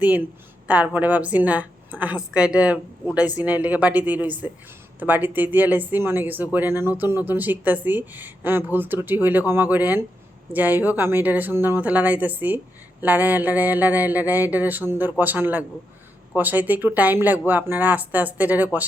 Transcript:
দিন। তারপরে ভাবছি না আজকে এটা উঠাইছি না, এর লেগে বাড়িতেই রয়েছে, তো বাড়িতেই দিয়ে লাইছি। মনে কিছু করে না, নতুন নতুন শিখতাছি, ভুল ত্রুটি হইলে ক্ষমা করেন। যাই হোক, আমি এটারে সুন্দর মতো লড়াইতেছি, লড়াইয়া লড়াইয়া লড়াইয়া লড়াই এটারে সুন্দর কষান লাগবো। কষাইতে একটু টাইম লাগবো, আপনারা আস্তে আস্তে এটারে কষাই।